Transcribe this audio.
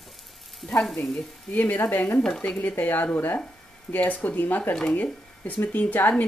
ढक देंगे। ये मेरा बैंगन भरते के लिए तैयार हो रहा है। गैस को धीमा कर देंगे। इसमें 3-4 मिनट।